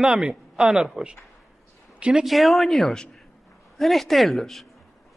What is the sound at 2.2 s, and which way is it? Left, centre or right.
Speech, centre.